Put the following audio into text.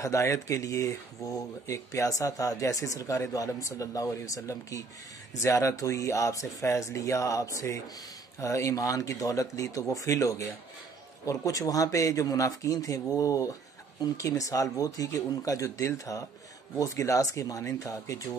हदायत के लिए वो एक प्यासा था। जैसे सरकार दो आलम सल्लल्लाहु अलैहि वसल्लम की ज़ियारत हुई, आपसे फैज़ लिया, आपसे ईमान की दौलत ली, तो वो फिल हो गया। और कुछ वहाँ पे जो मुनाफ़िकीन थे, वो उनकी मिसाल वो थी कि उनका जो दिल था वो उस गिलास के मानिंद था कि जो।